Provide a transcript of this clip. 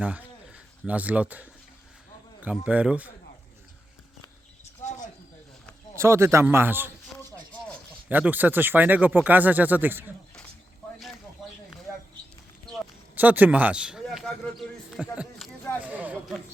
Na zlot kamperów. Co ty tam masz? Ja tu chcę coś fajnego pokazać, a co ty chcesz? Co ty masz? No jak agroturystyka, to jest zwierzaki egzotyczne.